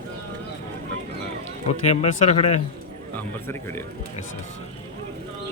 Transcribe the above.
اوتھے امرتسر کھڑیا ہے؟ امرتسر ہی کھڑے آ۔ اچھا اچھا۔